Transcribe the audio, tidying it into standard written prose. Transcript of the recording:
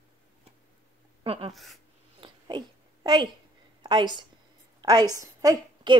Mm-mm. Hey, hey, Ice, Ice, hey, give.